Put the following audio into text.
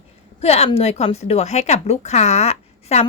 เพื่ออำนวยความสะดวกให้กับลูกค้าสา